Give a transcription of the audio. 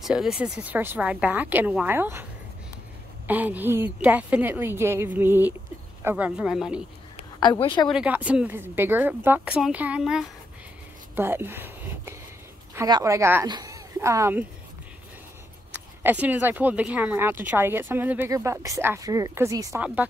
So this is his first ride back in a while, and he definitely gave me a run for my money. I wish I would have got some of his bigger bucks on camera, but I got what I got. As soon as I pulled the camera out to try to get some of the bigger bucks after, because he stopped bucking.